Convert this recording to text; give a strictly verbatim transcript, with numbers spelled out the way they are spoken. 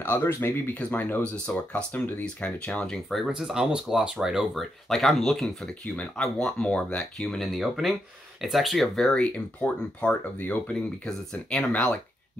Others, maybe because my nose is so accustomed to these kind of challenging fragrances, I almost gloss right over it. Like I'm looking for the cumin. I want more of that cumin in the opening. It's actually a very important part of the opening because it's an animalic